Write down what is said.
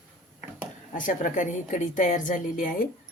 अशा प्रकारे ही कढी तयार झालेली आहे.